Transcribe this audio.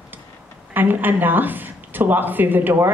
I'm enough to walk through the door.